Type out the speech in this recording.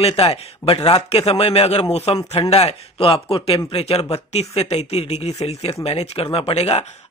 लेता है, बट रात के समय में अगर मौसम ठंडा है तो आपको टेम्परेचर 32 से 33 degree Celsius manage करना पड़ेगा।